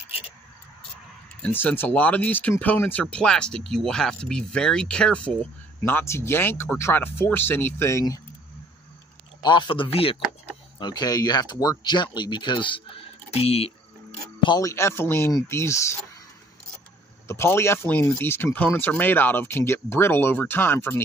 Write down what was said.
And since a lot of these components are plastic, you will have to be very careful not to yank or try to force anything off of the vehicle. Okay, you have to work gently because the polyethylene that these components are made out of can get brittle over time from the